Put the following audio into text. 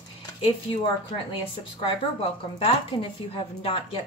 If you are currently a subscriber, welcome back. And if you have not yet